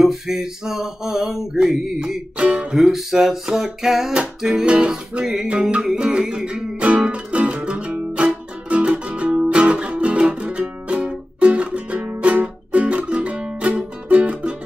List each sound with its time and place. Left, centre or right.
0.0 s speech: centre
5.5 s music: right